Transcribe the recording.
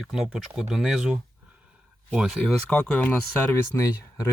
Кнопочку донизу. Ось, і вискакує у нас сервісний.